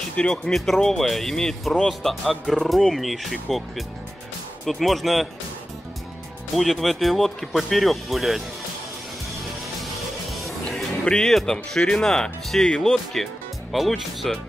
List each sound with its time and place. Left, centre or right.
0.1 s speech: centre
0.5 s speech: centre
6.5 s speech: centre
10.3 s music: centre
11.1 s speech: centre